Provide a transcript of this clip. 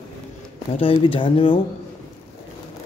मैं तो अभी भी ध्यान में हूँ।